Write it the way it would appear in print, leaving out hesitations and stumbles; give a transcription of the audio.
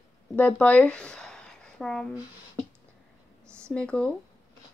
They're both from Smiggle.